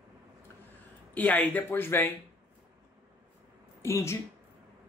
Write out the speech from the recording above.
E aí depois vem Indy.